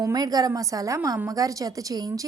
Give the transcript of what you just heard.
Home made garam masala మా అమ్మగారి చేత చేయించి.